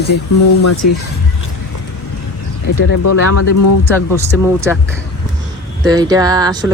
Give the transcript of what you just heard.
যে মৌমাছি, এটারে বলে আমাদের মৌচাক বসছে, মৌচাক। তো এটা আসলে।